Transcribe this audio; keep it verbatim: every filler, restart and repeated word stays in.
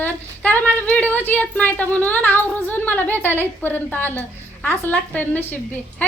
कारण माझा व्हिडिओच येत नाही तर म्हणून आवर्जून मला भेटायला इथपर्यंत आलं. असं लागतंय नशीब बी.